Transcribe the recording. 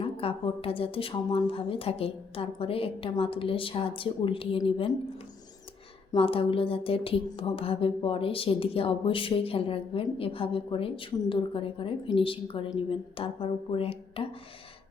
কাপড়টা যাতে সমানভাবে থাকে। তারপরে একটা মাতুলের সাহায্যে উল্টিয়ে নেবেন। মাথাগুলো যাতে ঠিকভাবে পড়ে সেদিকে অবশ্যই খেয়াল রাখবেন। এভাবে করে সুন্দর করে করে ফিনিশিং করে নেবেন। তারপর উপরে একটা